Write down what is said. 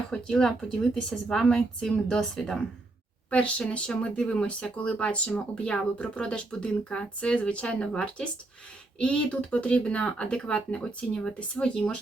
Хотіла поділитися з вами цим досвідом. Перше, на що ми дивимося, коли бачимо об'яву про продаж будинка, це, звичайно, вартість. І тут потрібно адекватно оцінювати свої можливості.